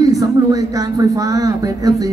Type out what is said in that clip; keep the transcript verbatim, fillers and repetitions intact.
สำรวยการไฟฟ้าเป็น เอฟ ซี